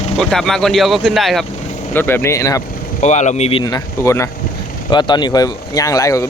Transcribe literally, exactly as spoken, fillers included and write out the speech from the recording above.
คนขับมาคนเดียวก็ขึ้นได้ครับ รถแบบนี้นะครับ เพราะว่าเรามีวินนะทุกคนนะเพราะว่าตอนนี้คอยย่างไรเขาก็